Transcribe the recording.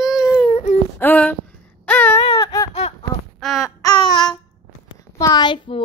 5, 4.